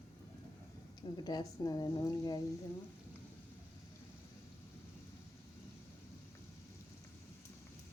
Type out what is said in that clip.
ఒకటి వేస్తున్నాను, నూనె కాగిందేమో.